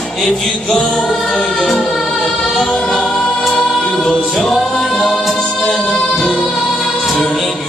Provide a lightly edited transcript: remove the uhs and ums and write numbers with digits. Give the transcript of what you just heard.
If you go for your diploma, you will join us in a blue, turning.